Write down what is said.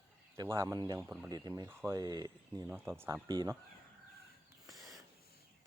แต่ว่ามันยังผลผลิตยังไม่ค่อยนี่เนาะตอน3 ปีเนาะ